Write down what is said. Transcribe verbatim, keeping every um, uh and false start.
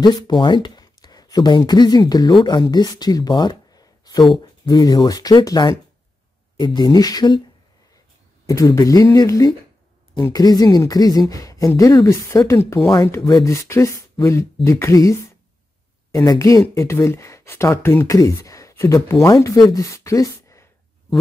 This point, so by increasing the load on this steel bar, so we will have a straight line at the initial. It will be linearly increasing, increasing, and there will be certain point where the stress will decrease and again it will start to increase. So the point where the stress